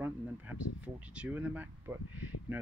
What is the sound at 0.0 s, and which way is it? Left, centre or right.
Speech, centre.